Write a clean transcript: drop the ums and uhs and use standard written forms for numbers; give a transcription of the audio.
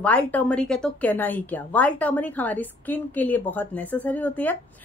Wild turmeric है तो कहना ही क्या, वाइल्ड टर्मरिक हमारी स्किन के लिए बहुत नेसेसरी होती है।